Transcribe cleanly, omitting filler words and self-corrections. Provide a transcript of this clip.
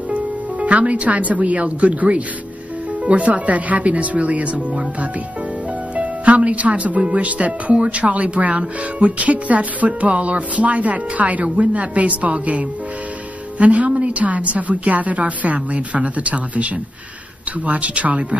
How many times have we yelled, "Good grief," or thought that happiness really is a warm puppy? How many times have we wished that poor Charlie Brown would kick that football or fly that kite or win that baseball game? And how many times have we gathered our family in front of the television to watch a Charlie Brown